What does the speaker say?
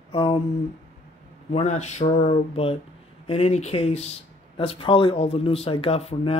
We're not sure, but in any case, that's probably all the news I got for now.